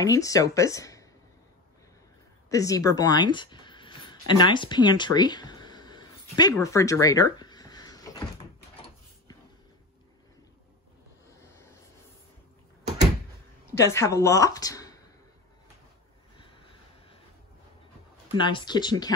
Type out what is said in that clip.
Dining sofas, the zebra blinds, a nice pantry, big refrigerator. Does have a loft, nice kitchen counter.